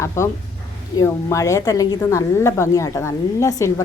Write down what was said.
അപ്പം മഴയത്തല്ലെങ്കിൽ ഇത് നല്ല ഭംഗിയാട്ടോ. നല്ല സിൽവർ.